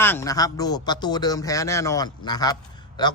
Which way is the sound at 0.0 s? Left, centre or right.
Centre.